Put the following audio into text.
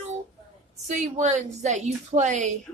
See ones that you play.